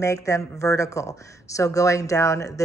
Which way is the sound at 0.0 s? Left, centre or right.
Centre.